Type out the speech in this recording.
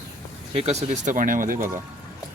हे कसं दिसतं पाण्यामध्ये बघा.